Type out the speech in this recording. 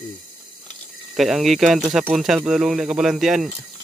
Kay ang gikan to sa Punsan padulong di Kabalantian.